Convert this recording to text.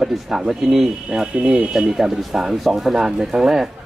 ประดิษฐานไว้ที่นี่นะครับที่นี่จะมีการประดิษฐานสองทนานในครั้งแรก